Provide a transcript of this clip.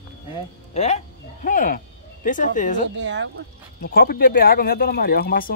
É. É? Tem certeza? Copo de beber água. No copo de beber água, né, dona Maria? Arrumação.